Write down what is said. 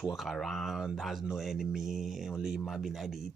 Walk around, has no enemy, only human being I eat.